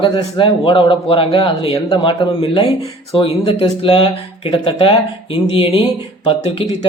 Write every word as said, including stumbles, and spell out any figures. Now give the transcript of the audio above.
வங்கதேசத்தை ஓட விட போகிறாங்க. அதில் எந்த மாற்றமும் இல்லை. ஸோ இந்த டெஸ்ட்டில் கிட்டத்தட்ட இந்திய அணி பத்து விக்கெட்.